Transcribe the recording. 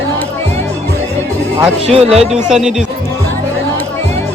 अक्षू लय दिवसांनी दिस.